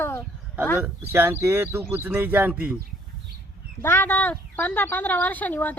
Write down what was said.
अगं शांती, तू कुछ नाही जानती. 10-10, 15-15 वर्षांनी होत.